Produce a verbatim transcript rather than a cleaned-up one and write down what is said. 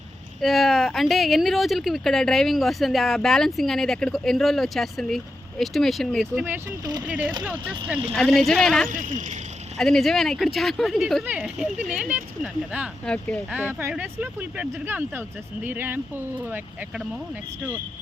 ఆ, అంటే ఎన్ని రోజులకి ఇక్కడ డ్రైవింగ్ వస్తుంది? ఆ బ్యాలెన్సింగ్ అనేది ఎక్కడ, ఎన్ని రోజులు వచ్చేస్తుంది ఎస్టిమేషన్ మీకు? Estimation two three days లో వచ్చేస్తుంది. అది నిజమేనా? అది నిజమేనా? ఇక్కడ చాలా అది నిజమే, ఇది నేను నేర్చుకున్నాను కదా. Okay okay five days లో ఫుల్ ఫ్లెడ్జ్డ్ గా అంతా వచ్చేసింది. Ramp ఎక్కడము, next.